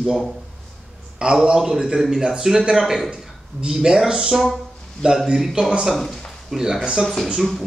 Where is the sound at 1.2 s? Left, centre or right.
Right.